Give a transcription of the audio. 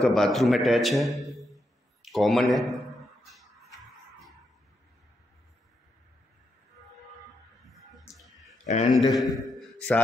का bathroom attach है, common है। एंड साथ।